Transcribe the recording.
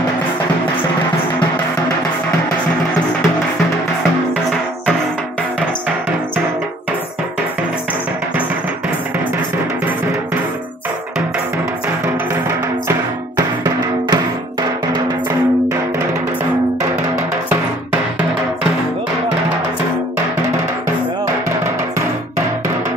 (no speech)